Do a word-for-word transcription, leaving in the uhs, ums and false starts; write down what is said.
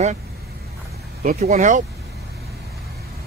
Man? Don't you want help?